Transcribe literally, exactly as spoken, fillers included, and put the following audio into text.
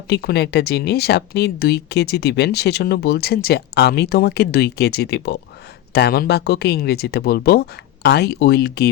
আপনি কোনো একটা জিনিস আপনি দুই কেজি দিবেন, সেজন্য বলছেন যে আমি তোমাকে দুই কেজি দিব। তা এমন বাক্যকে ইংরেজিতে বলবো I will give.